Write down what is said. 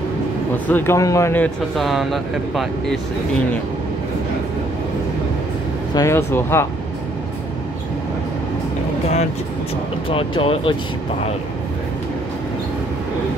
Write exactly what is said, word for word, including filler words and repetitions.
我是高门关列车长的一百一十一年三月二十五号，我刚刚叫叫叫二七八二。